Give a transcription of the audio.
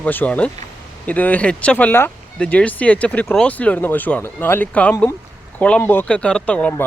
പശുവാണ്. ഇത് HF അല്ല, ഇത് ജേഴ്സി HF ക്രോസിൽ വരുന്ന പശുവാണ്. നാല് കാമ്പും കുളമ്പും ഒക്കെ കറുത്ത കുളമ്പാണ്.